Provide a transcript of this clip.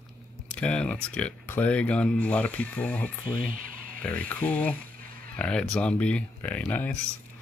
Okay, let's get Plague on a lot of people, hopefully. Very cool. Alright, Zombie, very nice.